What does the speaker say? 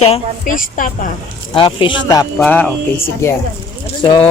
Fish tapa. Ah, fish tapa. Okay, sige. So,